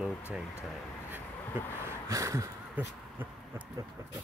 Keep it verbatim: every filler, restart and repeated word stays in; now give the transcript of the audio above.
Tank Tank.